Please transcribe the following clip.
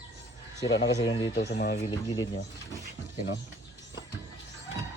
Sira na kasi yung dito sa mga gilid-gilid niya. You know?